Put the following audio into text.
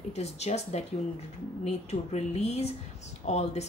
It is just that you need to release all this.